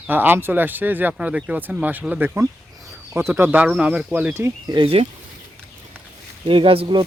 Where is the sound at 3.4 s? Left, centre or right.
Centre.